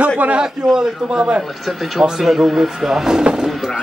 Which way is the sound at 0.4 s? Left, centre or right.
Centre.